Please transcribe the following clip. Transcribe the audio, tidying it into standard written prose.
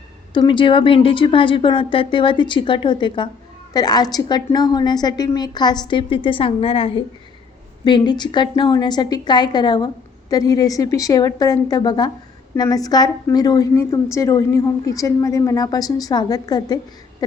तुम्ही जेव्हा भेंडीची भाजी बनवता तेव्हा ती चिकट होते का? तर आज चिकट न होण्यासाठी मी एक खास टिप तिथे सांगणार आहे. भेंडी चिकट न होण्यासाठी काय करावं, तर ही रेसिपी शेवटपर्यंत बघा. नमस्कार, मी रोहिणी, तुमचे रोहिणी होम किचनमध्ये मनापासून स्वागत करते. तर